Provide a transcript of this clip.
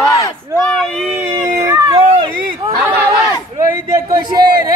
रोहित रोहित रोहित देखो शेर.